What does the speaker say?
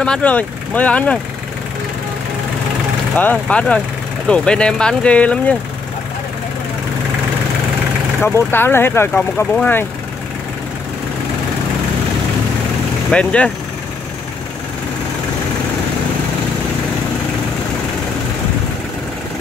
Bán rồi, mới bán rồi. Bán rồi. Đủ bên em bán ghê lắm chứ. Có 48 là hết rồi, còn một con 42. Bền chứ.